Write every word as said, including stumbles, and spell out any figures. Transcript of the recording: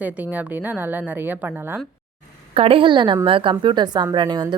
சேர்த்திங்க அப்படின்னா நல்லா நிறைய பண்ணலாம். கடைகளில் நம்ம கம்ப்யூட்டர் சாம்பிராணி வந்து.